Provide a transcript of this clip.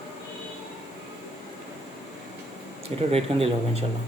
এটা red candle হবে ইনশাল্লাহ।